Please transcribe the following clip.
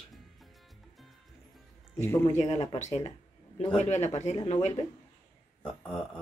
¿Y cómo llega a la parcela? ¿No vuelve a la parcela? ¿No vuelve?